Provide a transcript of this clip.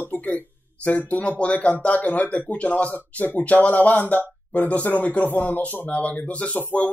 Tú no podés cantar, que no se te escucha, nada más se escuchaba la banda, pero entonces los micrófonos no sonaban. Entonces eso fue.